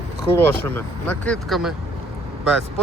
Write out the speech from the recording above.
Хорошими накидками, без.